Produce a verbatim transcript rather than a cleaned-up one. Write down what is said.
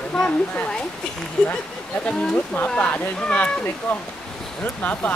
ภาพมันสวย เห็นไหมแล้วก็มีมนุษย์หมาป่าเดินเข้ามาในกล้องมนุษย์หมาป่า